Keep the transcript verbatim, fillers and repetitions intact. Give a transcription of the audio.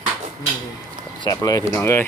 แซ่บเลยพี่น้องเอ้ย.